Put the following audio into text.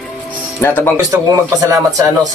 Natabang gusto kong magpasalamat sa ano.